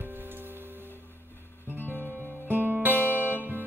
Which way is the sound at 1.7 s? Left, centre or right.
Left.